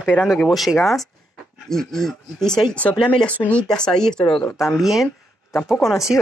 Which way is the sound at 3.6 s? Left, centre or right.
Centre.